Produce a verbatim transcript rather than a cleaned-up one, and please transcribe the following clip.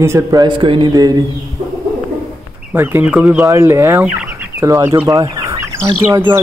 Surprise कोई नहीं दे रही। बाकी इनको भी बाहर ले आया हूँ। चलो आ जाओ बाहर, आ जाओ आ जाओ।